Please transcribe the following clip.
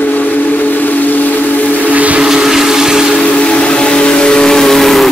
(no speech)